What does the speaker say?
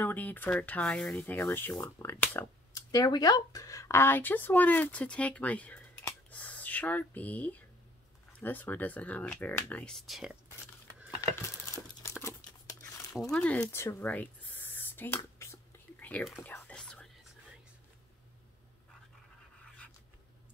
No need for a tie or anything unless you want one. So there we go. I just wanted to take my Sharpie. This one doesn't have a very nice tip. I wanted to write stamps on here. Here we go. This one is nice.